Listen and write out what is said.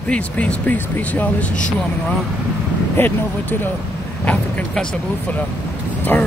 Peace, peace, peace, peace, y'all. This is Shu Amun Ra. Heading over to the African Festival for the third.